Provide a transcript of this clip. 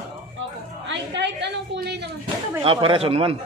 Opo. Ay, kahit anong kulay naman. Ah, pareho naman.